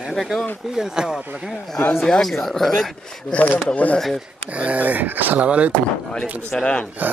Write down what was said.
Kama mpiga ni sawa tu, lakini rangi yake mpaka mtaona sasa. Assalamu alaikum. Wa alaikum salam.